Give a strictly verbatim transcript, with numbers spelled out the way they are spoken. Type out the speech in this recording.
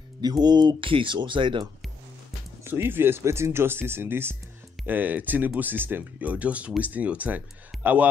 The whole case upside down. So if you're expecting justice in this uh, Tinubu system, you're just wasting your time. Our.